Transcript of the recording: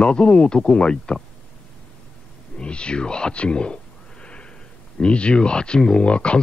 謎の男がいた。28号。28号が完。